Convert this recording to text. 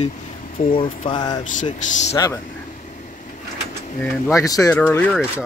4, 5, 6, 7. And like I said earlier, it's a